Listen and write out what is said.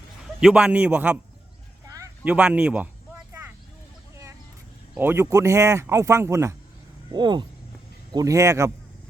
อยู่บ้านนี้บ่ครับ อยู่บ้านนี้บ่ บ่จ้าอยู่กุดแฮ โอ้อยู่กุดแฮเอาฟังพุ่นน่ะ โอ้ กุดแฮกับ